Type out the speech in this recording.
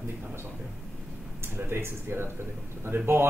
Liknande saker. Eller det existerar ett predikat. Utan det är bara